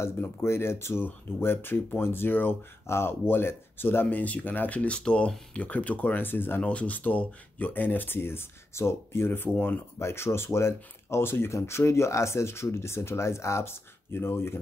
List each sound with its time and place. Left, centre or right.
0.2 s speech: left
4.2 s speech: left
6.6 s speech: left
9.9 s speech: left